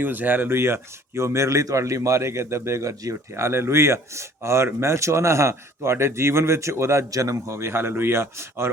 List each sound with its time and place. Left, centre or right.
0.0 s speech: right